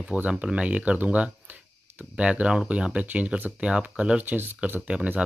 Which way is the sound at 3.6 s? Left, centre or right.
Right.